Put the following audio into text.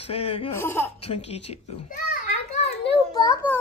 I got Twinkie too. I got a new bubble.